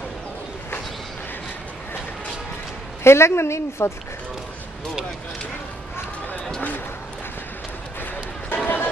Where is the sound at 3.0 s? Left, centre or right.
Left.